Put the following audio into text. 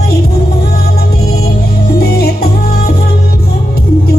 บุญบารมี เมตตาธรรมค้ำจู